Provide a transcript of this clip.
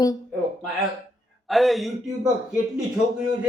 અરે, યુટ્યુબ પર કેટલી છોકરીઓ છે.